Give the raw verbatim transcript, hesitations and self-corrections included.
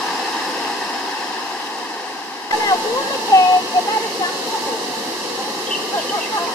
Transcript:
来我们去去买点香火。